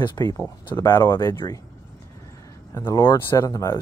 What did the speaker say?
His people to the battle of Edrei. And the Lord said unto Moses,